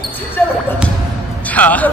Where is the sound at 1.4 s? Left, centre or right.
Centre.